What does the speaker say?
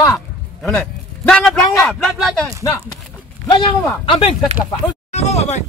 Yamne. Na nga blang wa, blang blang. Na. Blang yang wa. Ambeng gat la fa. Wa bai.